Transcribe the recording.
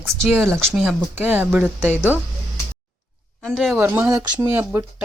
Next year Lakshmi ಹಬ್ಬಕ್ಕೆ ಬಿಡುತ್ತೆ ಇದು. ಅಂದರೆ ವರಮಹಾಲಕ್ಷ್ಮಿ ಹಬ್ಬದ.